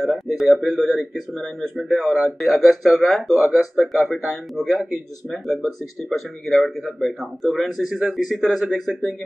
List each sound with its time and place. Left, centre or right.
0.0 s speech: centre
6.0 s speech: centre